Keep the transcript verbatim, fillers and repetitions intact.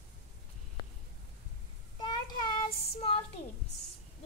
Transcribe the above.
Cat has small teeth.